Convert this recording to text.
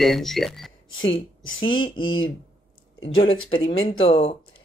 Sí, sí, y yo lo experimento.